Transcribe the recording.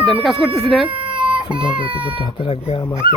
আমি কাজ করতেছি না। সুন্দর করে কবুতরটা হাতে রাখবে আমাকে।